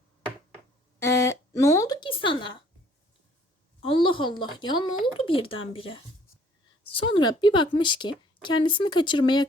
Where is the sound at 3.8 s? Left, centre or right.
Centre.